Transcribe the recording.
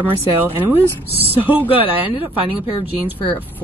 Sale, and it was so good. I ended up finding a pair of jeans for